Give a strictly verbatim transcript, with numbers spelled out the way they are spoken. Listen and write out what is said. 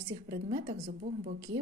Всіх предметах з обох боків.